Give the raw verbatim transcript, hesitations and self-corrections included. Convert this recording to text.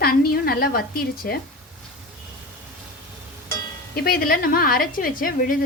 தண்ணியும் நல்லா வத்திருச்சு. இப்போ இதில் நம்ம அரைச்சி வச்ச விழுது.